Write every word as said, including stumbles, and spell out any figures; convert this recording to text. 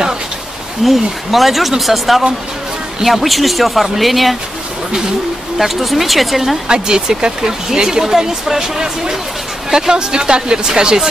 Ну, молодежным составом, необычностью оформления. Угу. Так что замечательно. А дети как реагировали? Дети вот они спрашиваете. Как вам спектакль, расскажите?